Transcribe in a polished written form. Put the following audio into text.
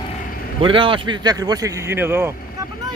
Μπορείτε να μας πείτε τι ακριβώς έχει γίνει εδώ; Καπνό.